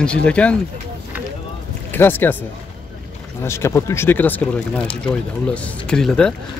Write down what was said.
Yil ekan, kraskasi. Mana shu kapotda uchida kraska bor ekan, mana shu joyida, xullas kirilida.